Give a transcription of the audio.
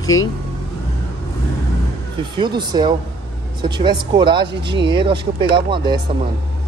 Hein? Fifio do céu. Se eu tivesse coragem e dinheiro, acho que eu pegava uma dessa, mano.